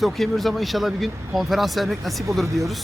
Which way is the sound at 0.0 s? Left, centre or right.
Centre.